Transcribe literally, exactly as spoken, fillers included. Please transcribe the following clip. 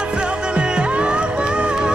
Myself than ever.